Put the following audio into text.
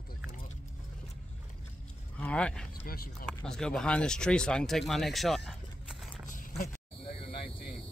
All right, let's go behind this tree so I can take my next shot. Negative 19.